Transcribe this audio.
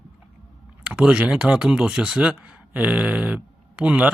Projenin tanıtım dosyası bunlar.